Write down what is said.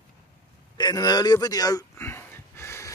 in an earlier video.